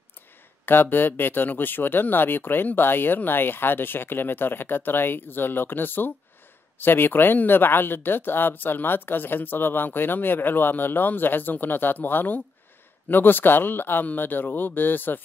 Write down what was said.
ካብ ቤተ ንጉስ ሽወደን ናብ ዩክሬን ብኣየር ናይ 1000 ኪሎ ሜተር ርሕቀት ጥራይ ዘሎ ክንሱ፣ ሰብ ዩክሬን ንበዓል ልደት ኣብ ጸልማት ቀዝሕን ጸበባን ኮይኖም የብዕልዋ ምህላዎም ዘሕዝን ኩነታት ምዃኑ ንጉስ ካርል ኣብ መደርኡ ብሰፊሑ።